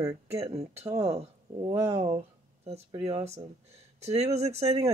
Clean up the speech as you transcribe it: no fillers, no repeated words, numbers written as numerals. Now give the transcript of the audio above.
Getting tall. Wow, that's pretty awesome. Today was exciting.